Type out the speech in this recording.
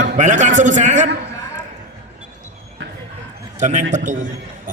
ไปแล้วกลางสนุกสนานครับ ตำแหน่งประตู